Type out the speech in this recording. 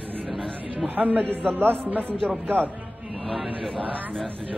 Muhammad is the last messenger of God. Muhammad is the last messenger.